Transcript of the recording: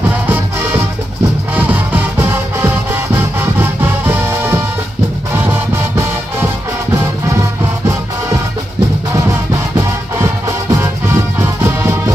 (no speech)